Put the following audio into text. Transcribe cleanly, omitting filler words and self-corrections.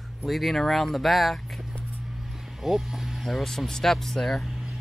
Leading around the back. Oh, there was some steps there.